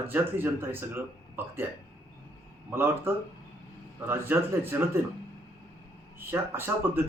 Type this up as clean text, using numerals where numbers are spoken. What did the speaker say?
राज्यातली जनता हे सगळं बघते आहे. मला वाटतं राज्यातल्या जनतेनं ह्या अशा पद्धती.